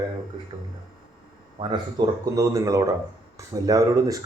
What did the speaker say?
അവർക്ക് ഇഷ്ടമില്ല. മനസ്സ് തുറക്കുന്നതും നിങ്ങളോടാണ്. എല്ലാവരോടും.